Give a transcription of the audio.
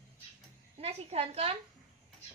Nai si khân con.